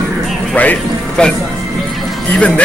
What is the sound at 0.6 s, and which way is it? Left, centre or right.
Speech, centre.